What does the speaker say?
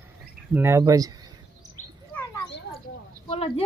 ને આ બાજુ.